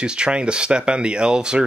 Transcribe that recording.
She's trying to step on the elves or